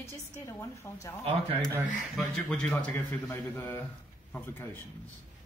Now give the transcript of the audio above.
You just did a wonderful job. Okay, great. But would you like to go through maybe the provocations?